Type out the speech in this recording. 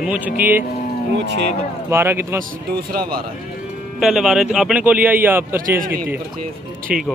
منہ چ کی ہے؟ منہ چھ۔ وارا کتنا؟ دوسرا وارا۔ پہلے وارے تے اپنے کول ہی آئی یا پرچیز کیتی ہے؟ پرچیز۔ ٹھیک ہو۔